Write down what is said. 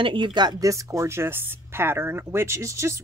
And you've got this gorgeous pattern, which is just